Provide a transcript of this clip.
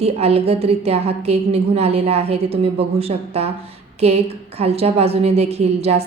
अलगदरित्या हा केक निघून आलेला आहे ते तुम्ही बघू शकता. केक खालच्या बाजूने देखील जास्त.